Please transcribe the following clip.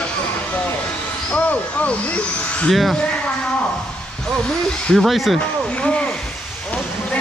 Oh, me? Yeah. Oh, me? We're racing. Oh.